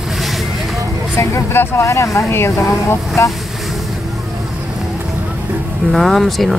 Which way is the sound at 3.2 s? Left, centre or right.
Left.